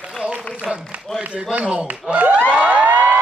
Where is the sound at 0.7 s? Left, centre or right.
Right.